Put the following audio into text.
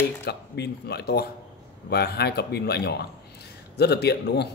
Cặp pin loại to và hai cặp pin loại nhỏ, rất là tiện đúng không?